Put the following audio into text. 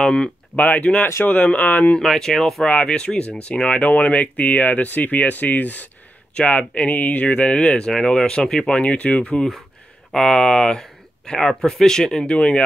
But I do not show them on my channel for obvious reasons. You know, I don't want to make the CPSC's job any easier than it is. And I know there are some people on YouTube who are proficient in doing that.